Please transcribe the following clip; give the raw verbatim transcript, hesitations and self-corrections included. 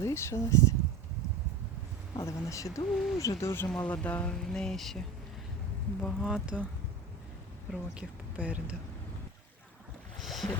Залишилась. Але вона ще дуже-дуже молода, в неї ще багато років попереду. Ще.